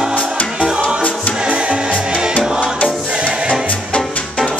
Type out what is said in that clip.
Yo no sé, yo no sé.